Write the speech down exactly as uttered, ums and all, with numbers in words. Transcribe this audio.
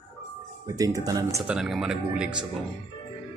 We thank you tanan sa tanan nga mga nagbulig subong.